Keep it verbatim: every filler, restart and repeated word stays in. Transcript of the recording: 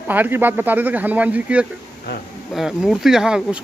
पहाड़ की बात बता रहे थे कि हनुमान जी की एक हाँ। मूर्ति यहाँ उस।